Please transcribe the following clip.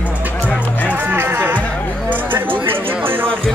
I ain't seen you since I've been out. What's going on?